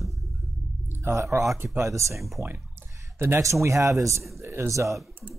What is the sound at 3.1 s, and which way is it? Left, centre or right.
Speech, right.